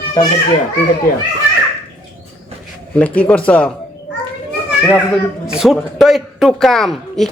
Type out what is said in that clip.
না কি করছ? ছোট্ট একটু কাম।